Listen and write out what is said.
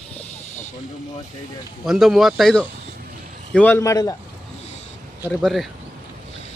1.35. 1.35. ಇವು ಅಲ್ಲಿ ಮಾಡಿಲ್ಲ. ಬರ್ರಿ ಬರ್ರಿ.